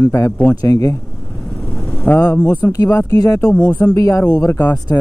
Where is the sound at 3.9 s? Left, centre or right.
Left.